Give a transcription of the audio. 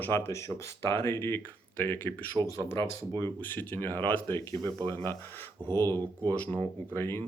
Бажати, щоб старий рік, той, який пішов, забрав з собою усі ті негаразди, які випали на голову кожного українця.